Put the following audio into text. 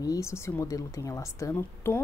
isso, se o modelo tem elastano.